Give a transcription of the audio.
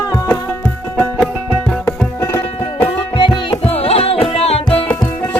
রূপেরই গৌরবে।